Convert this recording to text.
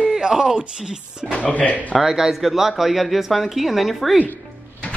Oh, jeez. Okay. All right, guys, good luck. All you got to do is find the key and then you're free.